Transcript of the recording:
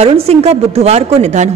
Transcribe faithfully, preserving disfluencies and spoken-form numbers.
अरुण सिंह का बुधवार को निधन।